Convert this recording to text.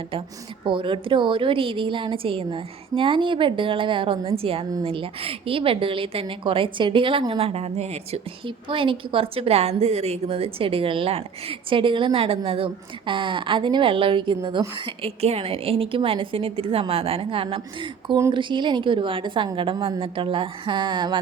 കേട്ടോ. അപ്പോൾ ഓരോരുത്തരും ഓരോ രീതിയിലാണ് ചെയ്യുന്നത്. ഞാൻ ഈ ബെഡുകളെ വേറെ ഒന്നും ചെയ്യാൻ നിന്നില്ല. ഈ ബെഡുകളിൽ തന്നെ കുറേ ചെടികളങ്ങ് നടാമെന്ന് വിചാരിച്ചു. ഇപ്പോൾ എനിക്ക് കുറച്ച് ഭ്രാന്ത് കയറിയിരിക്കുന്നത് ചെടികളിലാണ്. ചെടികൾ നടുന്നതും അതിന് വെള്ളമൊഴിക്കുന്നതും ഒക്കെയാണ് എനിക്ക് മനസ്സിന് ഇത്തിരി സമാധാനം. കാരണം കൂൺ കൃഷിയിൽ എനിക്ക് ഒരുപാട് സങ്കടം വന്നിട്ടുള്ള.